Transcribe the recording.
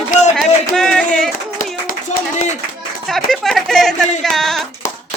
Happy birthday to you. Happy birthday, Tanuja.